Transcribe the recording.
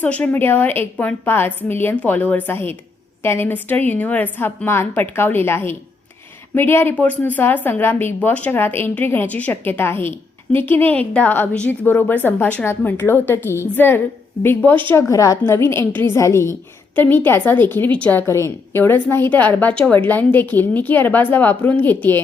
Social मीडियावर 1.5 million followers आहेत. त्याने मिस्टर युनिव्हर्स हा मान पटकावलेला आहे. मीडिया रिपोर्ट्सनुसार संग्राम बिग बॉसच्या घरात एंट्री घेण्याची शक्यता आहे. निकीने एकदा अभिजित बरोबर संभाषणात म्हटलं होतं की जर बिग बॉसच्या घरात नवीन एंट्री झाली तर मी त्याचा देखील विचार करेन. एवढंच नाही तर अरबाजच्या वडिलांनी देखील निकी अरबाजला वापरून घेतेय.